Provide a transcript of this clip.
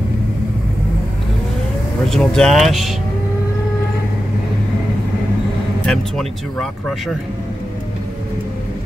Original dash. M22 Rock Crusher.